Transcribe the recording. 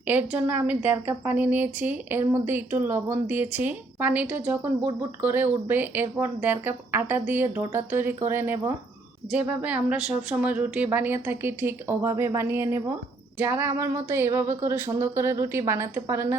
এর জন্য আমি 1.5 কাপ পানি নিয়েছি, এর মধ্যে একটু লবণ দিয়েছি। পানিটা যখন বুটবুট করে উঠবে এরপর 1.5 কাপ আটা দিয়ে ডোটা তৈরি করে নেব। যেভাবে আমরা সবসময় রুটি বানিয়ে থাকি ঠিক ওভাবে বানিয়ে নেব। যারা আমার মতো এভাবে করে সুন্দর করে রুটি বানাতে পারে না,